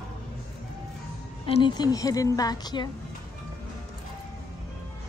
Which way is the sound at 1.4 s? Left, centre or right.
Centre.